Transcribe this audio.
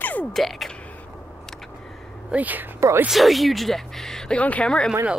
This deck. Like, bro, it's a huge deck. Like, on camera, it might not